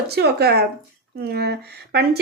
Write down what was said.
వచ్చి ఒక పని.